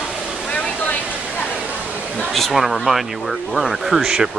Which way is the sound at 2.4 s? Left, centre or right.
Centre.